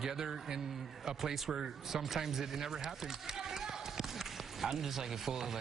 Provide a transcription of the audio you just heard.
Together in a place where sometimes it never happens. I'm just like full of.